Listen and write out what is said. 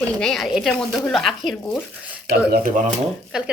করি নাই। আর এটার মধ্যে হলো আখের গুড়, কালকে রাতে বানানো। কালকে।